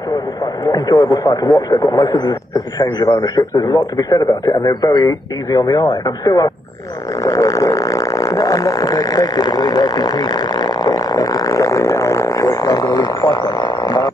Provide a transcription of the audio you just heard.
Enjoyable side to watch. They've got most of the change of ownership. There's a lot to be said about it, and they're very easy on the eye. I'm still I'm not prepared to take it because I think they'll be me doubling down on the situation. I'm going to lose twice on.